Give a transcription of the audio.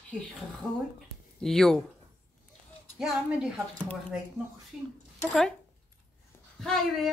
Ze is gegroeid. Jo. Ja, maar die had ik vorige week nog gezien. Oké. Ga je weer?